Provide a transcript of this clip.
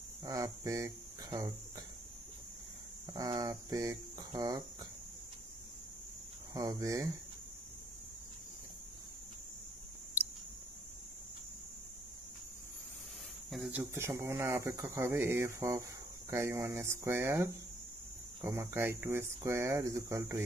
আপেক্ষক হবে, এদের যুক্ত সম্ভাবনার আপেক্ষক হবে F of chi one square comma chi two square is equal to.